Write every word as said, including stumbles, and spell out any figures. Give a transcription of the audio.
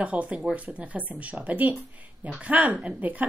The whole thing works with Nechasim Shuabadim. Now come, and they come.